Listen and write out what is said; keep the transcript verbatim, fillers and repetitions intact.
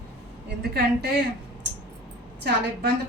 ఎందుకంటే చాలా ఇబ్బంది.